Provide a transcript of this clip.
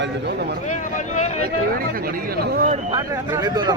જો તમારો.